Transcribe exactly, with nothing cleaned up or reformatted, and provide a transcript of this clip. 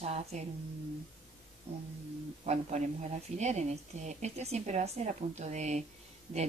A hacer un, un, cuando ponemos el alfiler en este, este siempre va a ser a punto de, de